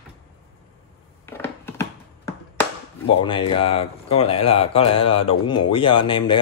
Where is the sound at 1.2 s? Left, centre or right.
Centre.